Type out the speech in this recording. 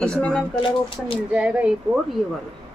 इसमें ma'am colour option मिल जाएगा एक और ये वाला।